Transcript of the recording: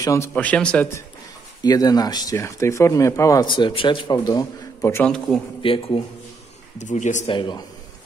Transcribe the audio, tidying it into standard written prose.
1811. W tej formie pałac przetrwał do początku wieku XX.